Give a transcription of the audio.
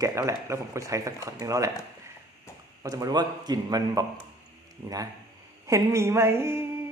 แกะแล้วแหละ แล้วผมก็ใช้สักพักหนึ่งแล้วแหละ เราจะมาดูว่ากลิ่นมันแบบ นี่นะ เห็นหมีไหม?